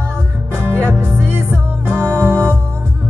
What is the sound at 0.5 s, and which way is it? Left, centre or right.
Music, right.